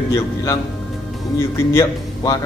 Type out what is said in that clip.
Nhiều kỹ năng cũng như kinh nghiệm qua.